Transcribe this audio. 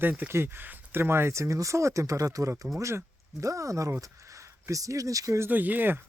День такий тримається мінусова температура, то може, да, народ, підсніжнички ось до є.